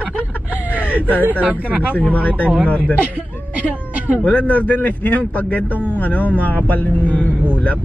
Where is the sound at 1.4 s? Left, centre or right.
Right.